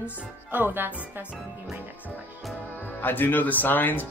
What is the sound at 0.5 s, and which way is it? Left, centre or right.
Speech, right.